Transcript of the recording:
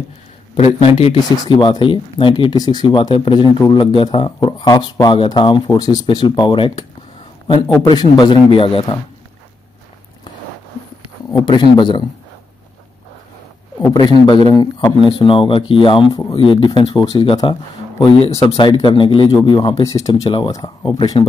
1986 की बात है, ये 1986 की बात है। प्रेसिडेंट रूल लग गया था और आफ्सपा आ गया था, arm forces special power act, and operation Bajrang भी आ गया था। ऑपरेशन बजरंग आपने सुना होगा कि ये डिफेंस फोर्सेस का था और ये सबसाइड करने के लिए जो भी वहां पे सिस्टम चला हुआ था, ऑपरेशन।